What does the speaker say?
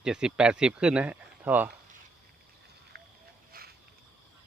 70-80ขึ้นนะฮะท่อ